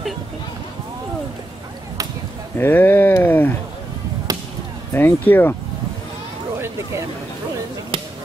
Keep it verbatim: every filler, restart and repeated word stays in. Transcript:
Yeah. Thank you. Ruin the camera. Ruin the camera.